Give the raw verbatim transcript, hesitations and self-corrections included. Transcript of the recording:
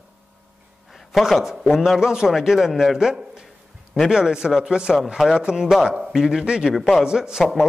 Fakat onlardan sonra gelenlerde Nebi Aleyhisselatü Vesselam'ın hayatında bildirdiği gibi bazı sapmalar